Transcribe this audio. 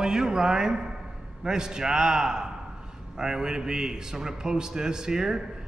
You, Ryan. Nice job. All right, way to be. So I'm gonna post this here.